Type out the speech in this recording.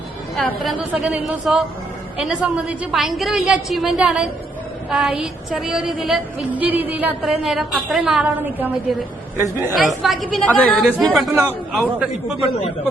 അത്രയും ദിവസമൊക്കെ നിന്നു. സോ എന്നെ സംബന്ധിച്ച് ഭയങ്കര വലിയ അച്ചീവ്മെന്റ് ആണ് ഈ ചെറിയ രീതിയിൽ വലിയ രീതിയിൽ അത്രയും നേരം അത്രയും നാളവിടെ നിൽക്കാൻ പറ്റിയത്. രശ്മി, Guys, ബാക്കി പിന്നെ കാണാം. അതെ, രശ്മി പെട്ടെന്ന് ഔട്ട്. ഇപ്പൊ.